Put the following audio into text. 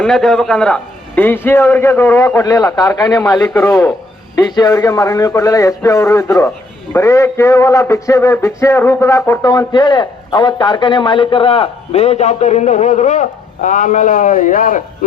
ಒಂದೇದ್ ಹೇಳ್ಬೇಕಂದ್ರ DC ಅವರಿಗೆ ಗೌರವ ಕೊಡ್ಲಿಲ್ಲ ಕಾರ್ಖಾನೆ ಮಾಲೀಕರು. DC ಅವರಿಗೆ ಮರಣಿ ಕೊಡ್ಲಿಲ್ಲ, SP ಅವರು ಇದ್ರು. ಬರೇ ಕೇವಲ ಭಿಕ್ಷೆ ರೂಪದಾಗ ಕೊಡ್ತಾವ ಅಂತ ಹೇಳಿ ಅವತ್ ಕಾರ್ಖಾನೆ ಮಾಲೀಕರ ಬೇಜವಾಬ್ದಾರಿಯಿಂದ ಹೋದ್ರು. ಆಮೇಲೆ ಯಾರು?